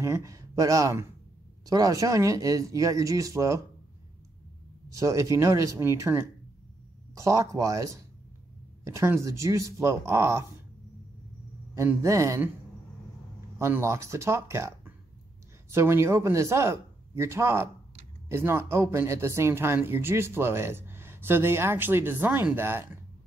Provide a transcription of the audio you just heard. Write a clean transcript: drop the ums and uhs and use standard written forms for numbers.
Here. But so what I was showing you is you got your JuiceFlow. So if you notice, when you turn it clockwise, it turns the juice flow off and then unlocks the top cap. So when you open this up, your top is not open at the same time that your juice flow is. So they actually designed that.